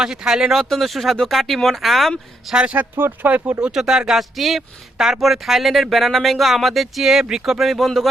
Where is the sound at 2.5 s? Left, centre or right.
Right.